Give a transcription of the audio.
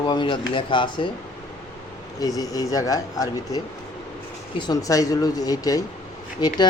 আমিরাত লেখা আছে এই যে এই জায়গায় আরবিতে। পিছন সাইজ হলো যে এইটাই। এটা।